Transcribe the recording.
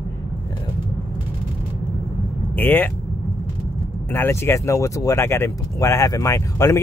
Yeah. And I'll let you guys know what I got in, what I have in mind. Oh, let me.